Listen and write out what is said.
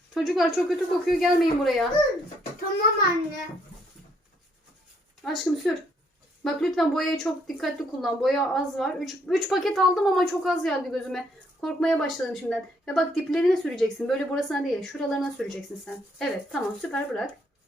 Çocuklar, çok kötü kokuyor, gelmeyin buraya. Tamam anne. Aşkım, sür. Bak lütfen boyayı çok dikkatli kullan. Boya az var. 3 paket aldım ama çok az geldi gözüme. Korkmaya başladım şimdiden. Ya bak, diplerine süreceksin. Böyle burasına değil. Şuralarına süreceksin sen. Evet, tamam, süper, bırak.